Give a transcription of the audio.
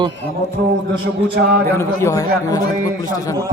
আমন্ত্র উদ্দেশ্য গুছা দেখে নেবো কি হয় শান্তিপুর পুলিশ স্টেশন।